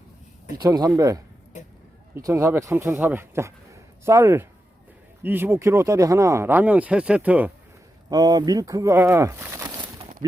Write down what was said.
2300, 2400, 3400. 자, 쌀 25kg 짜리 하나, 라면 3세트, 밀크가.